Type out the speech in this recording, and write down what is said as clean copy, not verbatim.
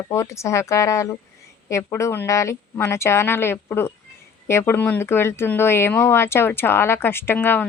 Support సహకారాలు ఎప్పుడు ఉండాలి. మన ఛానల్ ఎప్పుడు ఎప్పుడు ముందుకు వెళ్తుందో ఏమో. వాచ్ అవర్ చాలా కష్టంగా ఉంది.